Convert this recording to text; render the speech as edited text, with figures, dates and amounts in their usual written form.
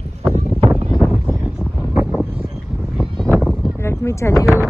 Let me tell you.